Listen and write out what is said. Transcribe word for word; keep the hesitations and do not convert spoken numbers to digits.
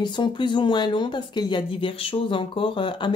Ils sont plus ou moins longs parce qu'il y a diverses choses encore à mettre.